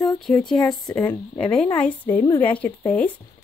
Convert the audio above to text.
So cute. She has a very nice, very movie accurate face.